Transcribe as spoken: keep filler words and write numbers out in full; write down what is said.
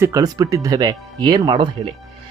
ಕಳಿಸ್ಬಿಟ್ಟಿದ್ದೇವೆ. ಏನ್ ಮಾಡೋದು ಹೇಳಿ.